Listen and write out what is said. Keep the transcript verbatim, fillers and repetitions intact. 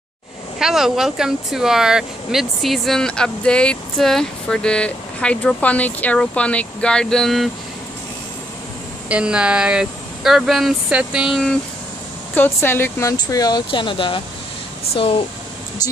Hello, welcome to our mid-season update uh, for the hydroponic aeroponic garden in a urban setting, Côte Saint-Luc, Montreal, Canada. So